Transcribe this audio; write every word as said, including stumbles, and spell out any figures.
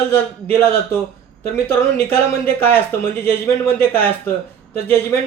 दिला जातो. तर मित्रांनो, निकालामध्ये काय असतं, म्हणजे जजमेंटमध्ये काय असतं? तर जजमेंट.